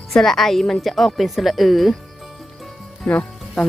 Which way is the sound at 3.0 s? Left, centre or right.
Left.